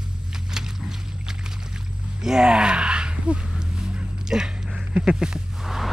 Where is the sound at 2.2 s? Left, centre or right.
Centre.